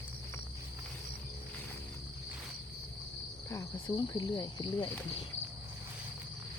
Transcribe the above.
พร้าวก็สูงขึ้นเรื่อยขึ้นเรื่อยบัดนี้